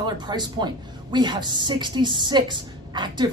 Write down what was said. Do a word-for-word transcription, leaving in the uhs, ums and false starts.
price point. We have sixty-six active